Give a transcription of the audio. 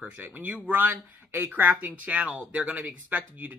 When you run a crafting channel, they're going to be expecting you to